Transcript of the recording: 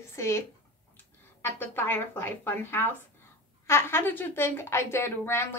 See at the Firefly Funhouse. How did you think I did Rambley?